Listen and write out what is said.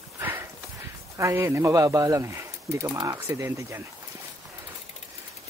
Kaya yun, eh, mababa lang eh. Hindi ka ma-aksidente dyan.